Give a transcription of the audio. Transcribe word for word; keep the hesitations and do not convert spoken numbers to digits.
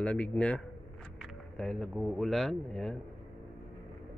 Lamig na dahil nag-uulan. Ayan.